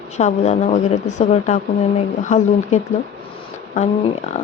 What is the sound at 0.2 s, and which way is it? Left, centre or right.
A woman's voice, left.